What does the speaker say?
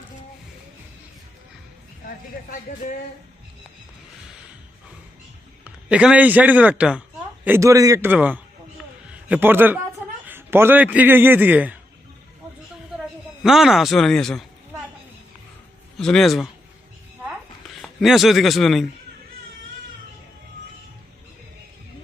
এখানে এই সাইডে দেবো একটা, এই দুয়ারের দিকে একটা দেবা। এই পর্দার একটু এগিয়ে দিকে। না না, আসো না, নিয়ে আসো, আসো, নিয়ে আসবো, নিয়ে আসো, ওইদিকে অসুবিধা নেই।